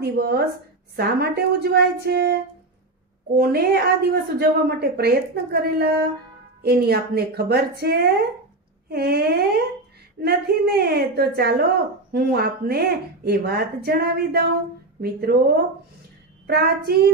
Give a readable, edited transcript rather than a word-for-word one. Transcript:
દિવસ શા માટે ઉજવાય છે? કોને આ દિવસ ઉજવવા માટે પ્રયત્ન કરેલા, એની આપને ખબર છે? હે નથી ને? તો ચાલો હું આપને એ વાત જણાવી દઉં. મિત્રો, પ્રાચીન